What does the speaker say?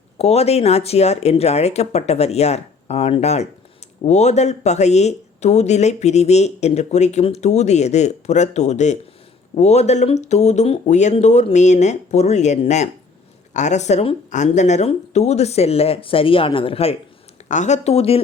கோதை நாச்சியார் என்று அழைக்கப்பட்டவர் யார்? ஆண்டாள். ஓதல் பகையே தூதிலை பிரிவே என்று குறிக்கும் தூது எது? புறத்தூது. ஓதலும் தூதும் உயர்ந்தோர் மேன பொருள் என்ன? அரசரும் அந்தணரும் தூது செல்ல சரியானவர்கள். அகத்தூதில்.